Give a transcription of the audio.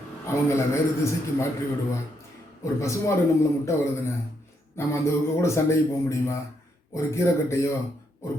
அவங்கள வேறு திசைக்கு மாற்றி விடுவார். ஒரு பசுமாடு நம்மளை முட்டை வருதுங்க, நம்ம அந்த கூட சண்டைக்கு போக முடியுமா? ஒரு கீரைக்கட்டையோ ஒரு